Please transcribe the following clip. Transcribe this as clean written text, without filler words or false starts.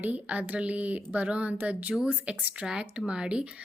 ಅದರಲ್ಲಿ ಬರೋ ಅಂಥ ಜ್ಯೂಸ್ ಎಕ್ಸ್ಟ್ರ್ಯಾಕ್ಟ್ ಮಾಡಿ.